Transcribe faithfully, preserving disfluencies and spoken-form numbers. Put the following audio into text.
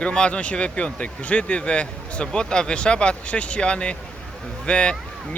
Gromadzą się we piątek, Żydy we sobota, we szabat, chrześcijany we.